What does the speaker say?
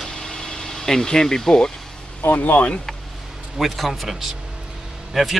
And can be bought online with confidence. Now, if you